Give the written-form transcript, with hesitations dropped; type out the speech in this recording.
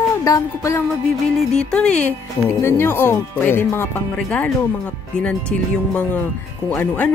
Dami ko palang mabibili dito eh. Oo, Tignan nyo, oh, siyempre. Pwede mga pangregalo, mga ginantil yung mga kung ano-ano.